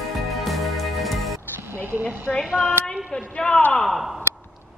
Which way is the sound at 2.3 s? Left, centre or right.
Left.